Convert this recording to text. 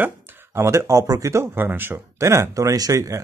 আমাদের অপ্রকৃত ভগ্নাংশ, তাই না? তোমরা নিশ্চয়ই